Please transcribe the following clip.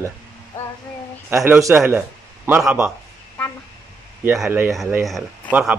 أهلا وسهلا، مرحبا. يا هلا يا هلا يا هلا، مرحبا.